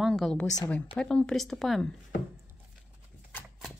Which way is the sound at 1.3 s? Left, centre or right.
Centre.